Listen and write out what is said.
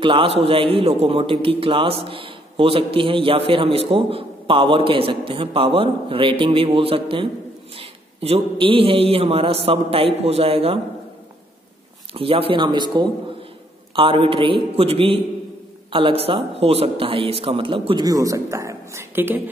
Class हो जाएगी, locomotive की क्लास हो सकती है, या फिर हम इसको पावर कह सकते हैं, पावर रेटिंग भी बोल सकते हैं। जो ए है ये हमारा सब टाइप हो जाएगा, या फिर हम इसको आर्बिट्रेरी, कुछ भी अलग सा हो सकता है, इसका मतलब कुछ भी हो सकता है, ठीक है।